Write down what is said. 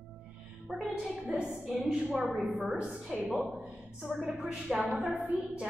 We're going to take this into our reverse table. So we're going to push down with our feet,